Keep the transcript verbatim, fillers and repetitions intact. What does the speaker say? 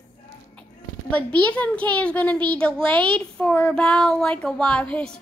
But B F M K is gonna be delayed for about like a while.